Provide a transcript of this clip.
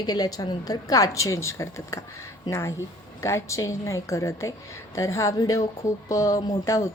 गेल्याच्यानंतर काच चेंज करतात का? नाही, काच चेंज नाही करत आहे. तर हा व्हिडिओ खूप मोठा होतो.